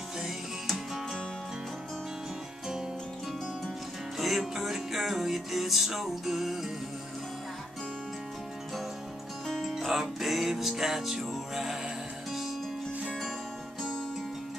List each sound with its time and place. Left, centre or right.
4.2 s music: centre
9.6 s music: centre